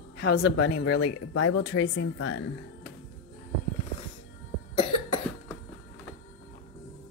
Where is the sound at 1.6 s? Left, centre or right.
Left.